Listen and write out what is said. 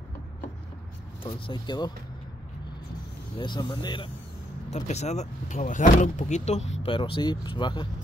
Entonces ahí quedó. De esa manera. Está pesada para bajarla un poquito, pero sí, pues baja.